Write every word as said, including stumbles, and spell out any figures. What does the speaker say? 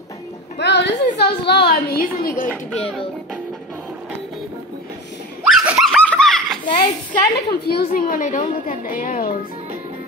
Bro, this is so slow. I'm easily going to be able. It's kind of confusing when I don't look at the arrows.